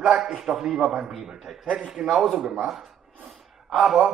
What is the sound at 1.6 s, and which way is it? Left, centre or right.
Speech, right.